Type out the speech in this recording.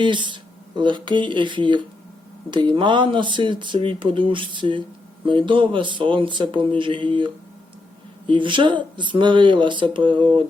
Ліс, легкий ефір, дріма на ситцевій подушці медове сонце поміж гір. І вже змирилася природа.